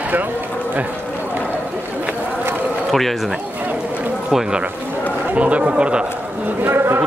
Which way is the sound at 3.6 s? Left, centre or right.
Right.